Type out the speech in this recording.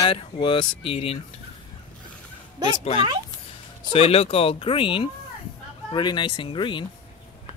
Was eating this plant. So it looked all green, really nice and green.